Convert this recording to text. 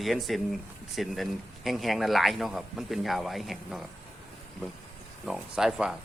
เห็นเส้นอันแห้งๆนั่นหลายเนาะครับ มันเป็นหญ้าหวายแห้งเนาะครับ เบิ่ง น้องสายฟ้า